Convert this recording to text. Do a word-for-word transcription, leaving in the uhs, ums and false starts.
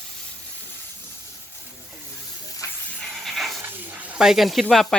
ไปกันคิดว่าไป